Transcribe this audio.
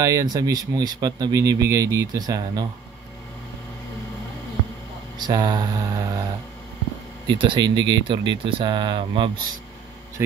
Yan sa mismong spot na binibigay dito sa ano, sa dito sa indicator dito sa MABS. So